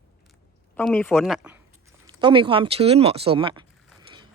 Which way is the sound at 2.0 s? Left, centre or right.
Centre.